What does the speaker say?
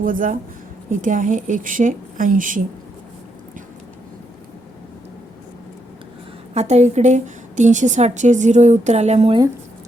वजा इथे आहे 180. आता इकडे 360चे 0 हे उत्तर आल्यामुळे.